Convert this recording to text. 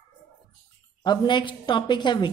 अब next topic है।